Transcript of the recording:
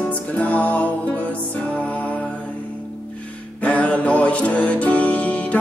Glaube sei. Erleuchte die